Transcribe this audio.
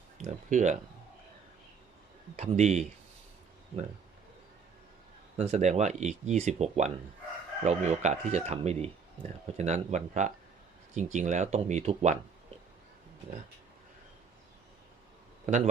นะเพื่อ ทำดี นะ นั่นแสดงว่าอีก 26 วัน เรามีโอกาสที่จะทำไม่ดีนะเพราะฉะนั้นวันพระ จริงๆแล้วต้องมีทุกวัน นะ เพราะนั้น